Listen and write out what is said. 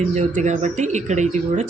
అవుతుంది కాబట్టి ఇక్కడ ఇది కూడా.